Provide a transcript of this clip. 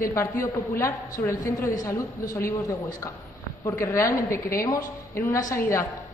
Del Partido Popular sobre el Centro de Salud Los Olivos de Huesca, porque realmente creemos en una sanidad.